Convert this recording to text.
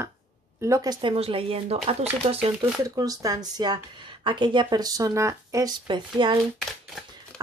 Lo que estemos leyendo, a tu situación, tu circunstancia, aquella persona especial.